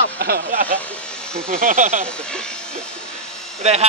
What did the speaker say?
ได้